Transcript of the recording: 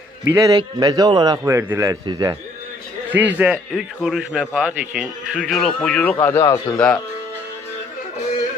Bilerek meze olarak verdiler size. Siz de 3 kuruş menfaat için şuculuk buculuk adı altında.